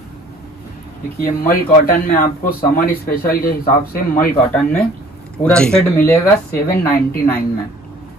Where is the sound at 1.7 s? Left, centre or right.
Left.